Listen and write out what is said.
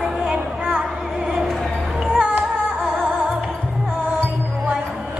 เด็ดกัน เอ่ยด้วย